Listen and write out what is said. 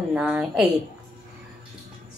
9, 8.